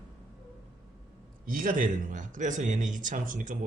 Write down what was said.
2가 돼야 되는 거야. 그래서 얘는 2차 함수니까 뭐.